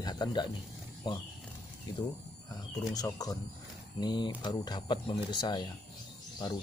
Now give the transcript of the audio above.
Kelihatan enggak nih? Wah, itu burung sogon. Ini baru dapat pemirsa ya, baru.